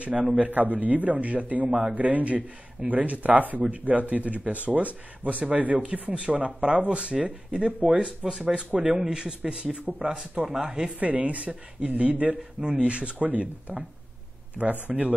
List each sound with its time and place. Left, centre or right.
0.0 s speech: right
0.5 s a man's voice: right
1.7 s speech: right
2.0 s speech: right; by 8.6 s centre
8.7 s speech: right
9.0 s speech: right
11.0 s speech: right
12.6 s speech: right
13.2 s a man's voice: right
14.6 s speech: centre
14.9 s speech: right